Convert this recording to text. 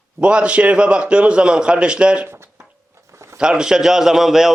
Bu hadis-i şerife baktığımız zaman kardeşler, tartışacağı zaman veya